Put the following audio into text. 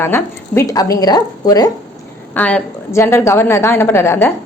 bit அப்படிங்கிற ஒரு general governor தான் என்ன பண்ணுறாரு, அந்த